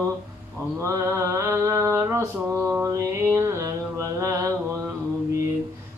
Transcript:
وما على الرسول إلا البلاغ المبين.